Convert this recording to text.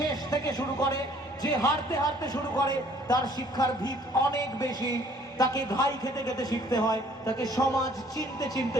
শেষ থেকে শুরু করে, যে হারতে হারতে শুরু করে, তার শিক্ষার ভিত অনেক বেশি। তাকে ঘাই খেতে খেতে শিখতে হয়, তাকে সমাজ চিনতে চিনতে।